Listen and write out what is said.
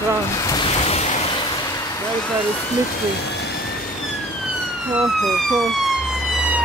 Ground. Very, very slippery. Ho, ho, ho.